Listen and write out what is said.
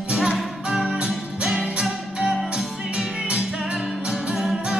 He has the finest place have you ever seen in town.